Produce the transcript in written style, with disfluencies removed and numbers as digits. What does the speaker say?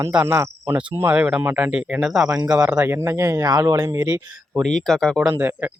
வந்தான்னா உன்னை சும்மாவே விட மாட்டான்டி. என்னது அவன் இங்கே வர்றதா, என்னையும் என் ஆளுவளையும் மீறி ஒரு ஈக்காக்கா கூட இந்த.